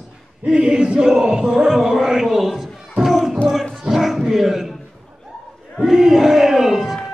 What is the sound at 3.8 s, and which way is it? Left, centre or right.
Dog, centre.